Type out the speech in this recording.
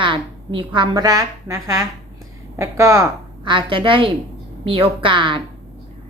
าสมีความรักนะคะ แล้วก็อาจจะได้มีโอกาส